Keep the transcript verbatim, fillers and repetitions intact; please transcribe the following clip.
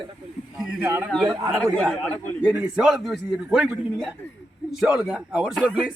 இது அடக்கோழியா? ஏ, நீங்க சேவலை பத்தி வச்சு கோழி பிடிக்கிறீங்க. சேவலுங்க. ஒரு சேவல் ப்ளீஸ்.